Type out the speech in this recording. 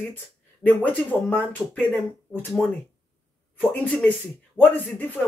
They're waiting for man to pay them with money for intimacy. What is the difference?